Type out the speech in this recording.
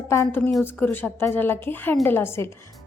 Pan तुम्ही use करू शकता ज्याला की हँडल असेल.